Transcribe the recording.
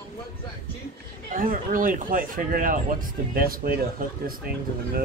I haven't really quite figured out what's the best way to hook this thing to the